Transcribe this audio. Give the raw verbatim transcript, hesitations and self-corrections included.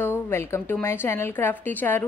Welcome to my channel Crafty Charu.